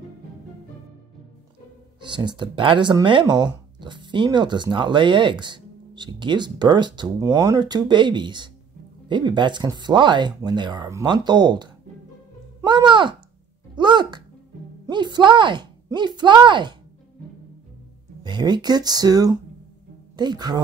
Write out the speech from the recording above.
Since the bat is a mammal, the female does not lay eggs. She gives birth to one or two babies. Baby bats can fly when they are a month old. Mama, look! Me fly! Me fly! Very good, Sue. They grow